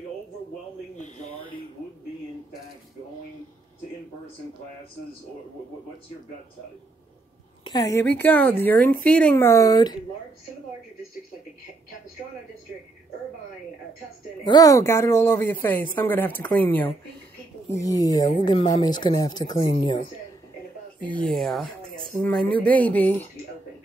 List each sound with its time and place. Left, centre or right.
0.9 s a sound: left
7.6 s a woman's voice: centre
14.4 s speech: centre
21.1 s speech: centre